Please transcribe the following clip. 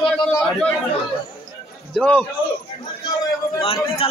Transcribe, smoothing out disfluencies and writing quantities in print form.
जाओ।